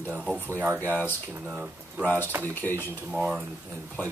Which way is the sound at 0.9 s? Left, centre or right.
Right.